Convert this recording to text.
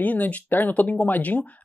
né, de terno, todo engomadinho.